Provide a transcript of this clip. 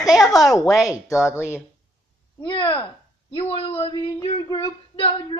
Stay out of our way, Dudley. Yeah, you want to let me in your group? Now you're